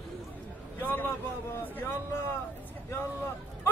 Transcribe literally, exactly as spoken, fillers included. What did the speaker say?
يلا بابا يلا يلا.